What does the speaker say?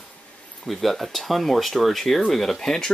We've got a ton more storage here. We've got a pantry.